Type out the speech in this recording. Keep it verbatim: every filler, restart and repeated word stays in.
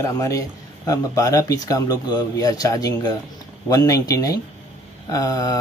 हमारे बारह पीस का हम लोग we are charging one ninety nine.